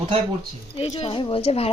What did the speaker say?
কোথায় পড়ছে? সবাই বলছে ভাড়া।